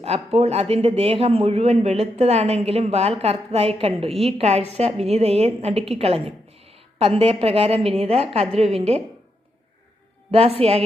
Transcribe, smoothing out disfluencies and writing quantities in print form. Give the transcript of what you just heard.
അപ്പോൾ അതിന്റെ ദേഹം മുഴുവൻ വെളുത്തതാണെങ്കിലും വാൽ കറുത്തതായി കണ്ടു. ഈ കാഴ്ച വിനീതയെ നടുക്കിക്കളഞ്ഞു. പന്തയപ്രകാരം വിനീത കദ്രുവിന്റെ ദാസിയാകേണ്ടി.